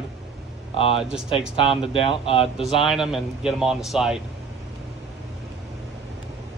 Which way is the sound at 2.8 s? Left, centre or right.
Centre.